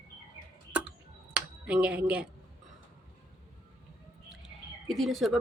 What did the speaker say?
ಹಂಗೆ ಹಂಗೆ. ಇದಿನ್ನು ಸ್ವಲ್ಪ.